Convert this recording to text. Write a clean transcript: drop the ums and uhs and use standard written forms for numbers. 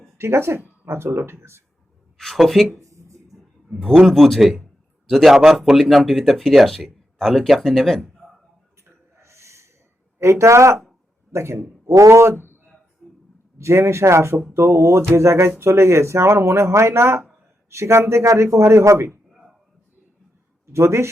ঠিক আছে, না চললেও ঠিক আছে। শফিক ভুল বুঝে যদি আবার পল্লীগ্রাম টিভিতে ফিরে আসে, তাহলে কি আপনি নেবেন? এইটা দেখেন, ও যে নেশায় আসক্ত, ও যে জায়গায় চলে গেছে, আমার মনে হয় না সেখান থেকে আর রিকভারি হবে। যদি।